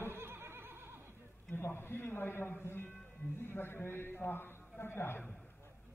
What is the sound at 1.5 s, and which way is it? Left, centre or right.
A man's voice, left.